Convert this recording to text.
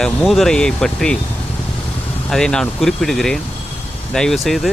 மூதுரையை பற்றி அதை நான் குறிப்பிடுகிறேன். தயவுசெய்து.